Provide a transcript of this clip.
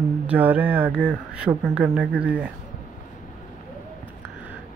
जा रहे हैं आगे शॉपिंग करने के लिए।